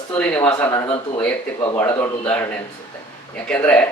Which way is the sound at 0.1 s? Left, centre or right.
Centre.